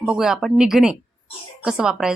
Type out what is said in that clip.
बघूया आपण निघणे कसं वापरायचं.